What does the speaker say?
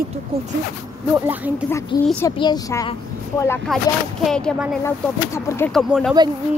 No, la gente de aquí se piensa por las calles que van en la autopista, porque como no ven.